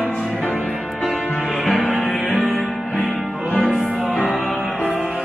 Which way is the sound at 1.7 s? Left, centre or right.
Right.